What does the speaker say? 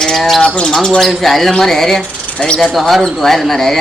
આપણું માંગવું આવ્યું છે, હાલ મારે હારે થઈ જાય તો સારું ને, તું હાલ મારે હારે.